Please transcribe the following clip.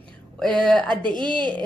قد إيه.